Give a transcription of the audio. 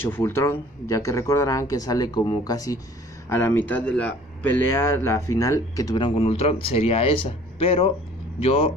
of Ultron, ya que recordarán que sale como casi a la mitad de la pelea, la final que tuvieron con Ultron sería esa, pero yo